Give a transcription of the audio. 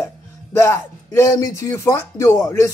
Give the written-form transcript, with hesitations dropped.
That led me to your front door.